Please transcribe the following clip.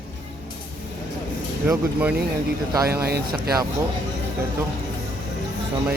Hello, good morning. Andito tayo ngayon sa Quiapo. Ito, sa may